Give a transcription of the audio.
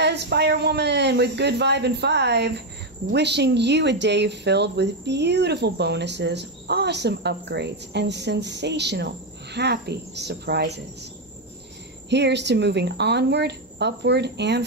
Firewoman with Good Vibe in 5, wishing you a day filled with beautiful bonuses, awesome upgrades, and sensational happy surprises. Here's to moving onward, upward, and